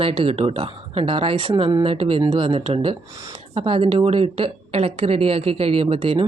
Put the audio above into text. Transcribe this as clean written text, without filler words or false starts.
നന്നായിട്ട് കിട്ടും കേട്ടോ. കണ്ടോ, റൈസ് നന്നായിട്ട് വെന്ത് വന്നിട്ടുണ്ട്. അപ്പോൾ അതിന്റെ കൂടെ ഇട്ട് ഇളക്കി റെഡിയാക്കി കഴിയുമ്പോഴത്തേനും.